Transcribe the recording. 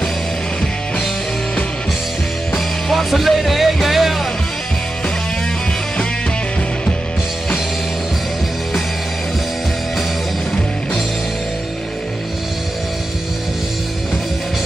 What's a lady, yeah?